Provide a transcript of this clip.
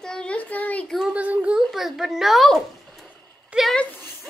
They're just gonna be Goombas and Koopas, but no! There's